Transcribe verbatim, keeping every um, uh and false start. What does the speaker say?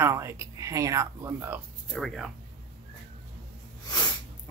Kind of like hanging out in limbo. There we go.